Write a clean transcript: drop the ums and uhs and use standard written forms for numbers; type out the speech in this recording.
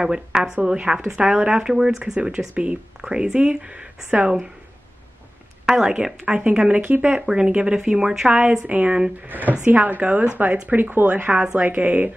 I would absolutely have to style it afterwards because it would just be crazy. So I like it. I think I'm gonna keep it. We're gonna give it a few more tries and see how it goes, but it's pretty cool. It has like a